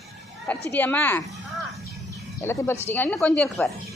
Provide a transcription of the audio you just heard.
பறிச்சிட்டியாம்மா? எல்லாத்தையும் பறிச்சிட்டிங்க. இன்னும் கொஞ்சம் இருக்கு பாரு.